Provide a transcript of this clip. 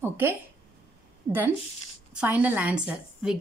Okay, then final answer we